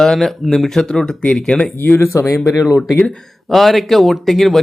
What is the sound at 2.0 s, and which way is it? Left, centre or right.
Speech, left.